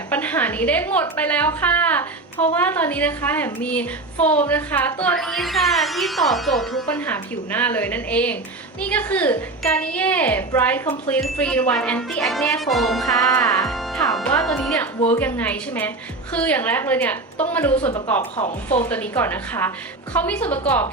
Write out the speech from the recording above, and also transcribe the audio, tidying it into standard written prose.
ปัญหานี้ได้หมดไปแล้วค่ะ เพราะว่าตอนนี้นะคะแอมมีโฟมนะคะ ตัวนี้ค่ะที่ตอบโจทย์ทุกปัญหาผิวหน้าเลยนั่นเอง นี่ก็คือ Garnier Bright Complete 3 in 1 Anti Acne Foam ค่ะ ถามว่าตัวนี้เนี่ย work ยังไงใช่ไหม คืออย่างแรกเลยเนี่ยต้องมาดูส่วนประกอบของโฟมตัวนี้ก่อนนะคะ เขามีส่วนประกอบ